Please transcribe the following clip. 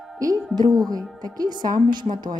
І другий такий самий шматочок.